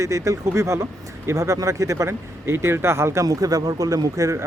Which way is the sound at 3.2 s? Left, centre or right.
Right.